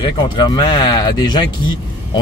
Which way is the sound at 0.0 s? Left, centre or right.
Centre.